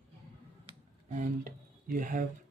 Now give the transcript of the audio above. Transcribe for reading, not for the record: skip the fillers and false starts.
And you have